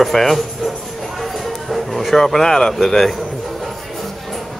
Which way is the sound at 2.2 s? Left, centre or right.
Centre.